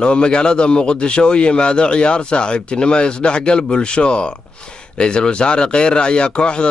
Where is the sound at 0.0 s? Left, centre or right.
Left.